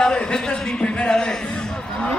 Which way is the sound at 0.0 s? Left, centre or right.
Left.